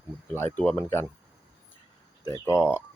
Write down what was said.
หลายตัวเหมือนกัน แต่ก็